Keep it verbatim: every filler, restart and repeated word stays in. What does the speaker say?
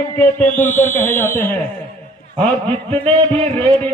के तेंदुलकर कहे जाते हैं और जितने भी रेड।